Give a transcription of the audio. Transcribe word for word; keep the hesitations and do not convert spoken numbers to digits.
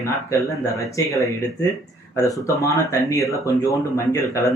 நாட்களில் இந்த ரச்சைகளை எடுத்து அதை சுத்தமான தண்ணீரில் கொஞ்சோண்டு மஞ்சள் கலந்து.